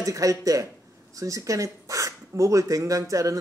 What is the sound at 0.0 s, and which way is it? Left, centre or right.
Speech, right.